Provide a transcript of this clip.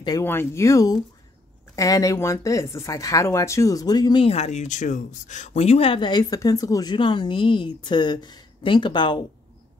They want you and they want this. It's like, how do I choose? What do you mean, how do you choose? When you have the Ace of Pentacles, you don't need to think about